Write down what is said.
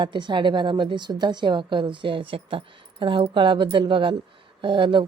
ते 12:30मध्ये सुद्धा सेवा करू शकता. राहू काळाबद्दल बघा.